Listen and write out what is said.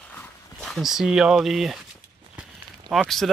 You can see all the oxidized.